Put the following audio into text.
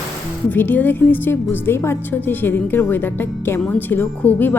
Video দেখে নিশ্চয়ই বুঝতেই পারছো যে সেদিনকের ওয়েদারটা কেমন ছিল, খুবই।